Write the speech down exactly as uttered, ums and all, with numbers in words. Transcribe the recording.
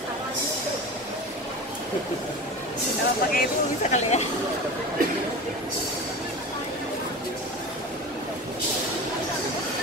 Kalau pakai itu bisa kali ya.